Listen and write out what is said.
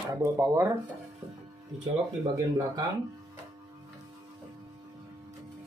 Kabel power dicolok di bagian belakang.